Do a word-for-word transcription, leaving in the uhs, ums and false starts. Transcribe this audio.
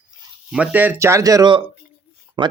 ಮತ್ತು ಚಾರ್ಜರು.